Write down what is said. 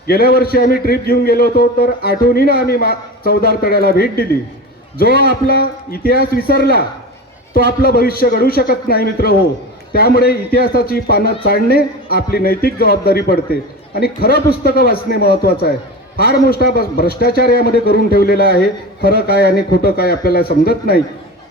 गेल्या वर्षी आम्ही ट्रिप घेऊन गेलो होतो, तर आठवणीनं आम्ही चवदार तळ्याला भेट दिली. जो आपला इतिहास विसरला तो आपलं भविष्य घडवू शकत नाही मित्र हो. त्यामुळे इतिहासाची पानं चाळणे आपली नैतिक जबाबदारी पडते आणि खरं पुस्तकं वाचणे महत्त्वाचं आहे. फार मोठा भ्रष्टाचार यामध्ये करून ठेवलेला आहे. खरं काय आणि खोटं काय आपल्याला समजत नाही.